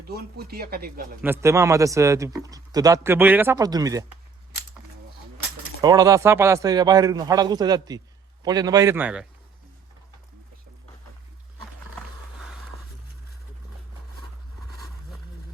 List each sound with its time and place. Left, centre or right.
0.1 s speech: right
1.2 s speech: centre
5.8 s speech: centre